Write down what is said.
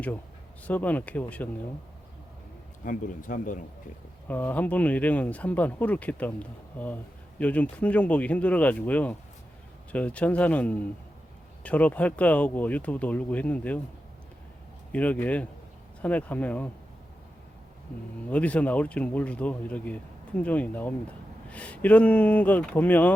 서반을 캐 오셨네요. 한 분은 3번 오케이. 아, 한 분은 일행은 3반 호를 캤답니다. 아, 요즘 품종 보기 힘들어 가지고요. 저 천사는 졸업할까 하고 유튜브도 올리고 했는데요. 이렇게 산에 가면 어디서 나올지는 몰라도 이렇게 품종이 나옵니다. 이런 걸 보면.